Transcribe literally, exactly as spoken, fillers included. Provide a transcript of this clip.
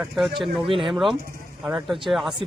একটা হচ্ছে নবীন হেমব্রম আর একটা হচ্ছে আসিফ।